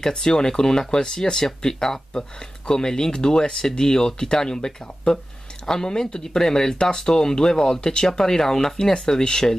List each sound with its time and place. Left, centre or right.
0.0 s speech: centre